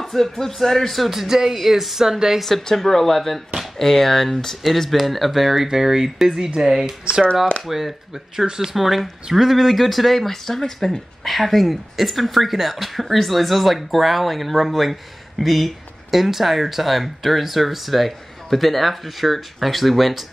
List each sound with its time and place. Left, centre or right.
0.0 s speech: centre
1.1 s speech: centre
2.0 s speech: centre
2.7 s speech: centre